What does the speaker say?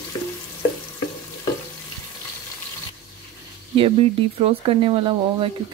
ये अभी डीफ्रोस्ट करने वाला हुआ है क्योंकि।